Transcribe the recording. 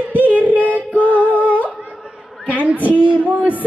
तिरेको कान्छी।